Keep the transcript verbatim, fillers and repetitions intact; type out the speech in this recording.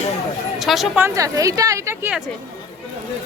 ছশো পঞ্চাশ। এইটা এটা কি আছে?